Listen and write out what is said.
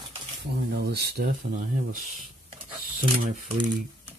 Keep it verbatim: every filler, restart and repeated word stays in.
Find all this stuff, and I have a semi-free.